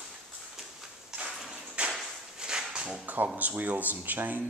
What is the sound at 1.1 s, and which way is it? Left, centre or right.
Ping, centre.